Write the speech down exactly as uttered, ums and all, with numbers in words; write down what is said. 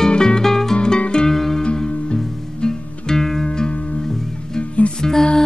En